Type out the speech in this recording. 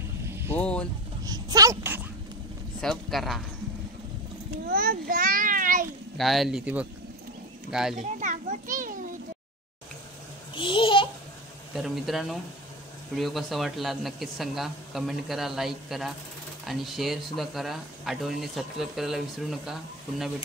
बोल. सब करा. गाय आली ती बघ, गाय आली. तर मित्रांनो, व्हिडिओ कसा वाटला नक्कीच सांगा, कमेंट करा, लाईक करा आणि शेअरसुद्धा करा. आठवणीने सबस्क्राईब करायला विसरू नका. पुन्हा भेटू.